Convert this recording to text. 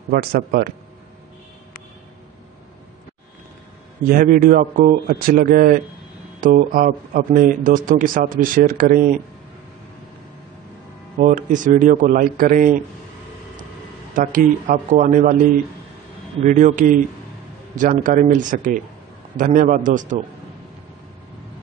WhatsApp पर। यह video आपको अच्छी लगे तो आप अपने दोस्तों के साथ भी शेयर करें और इस वीडियो को लाइक करें ताकि आपको आने वाली वीडियो की जानकारी मिल सके। धन्यवाद दोस्तों।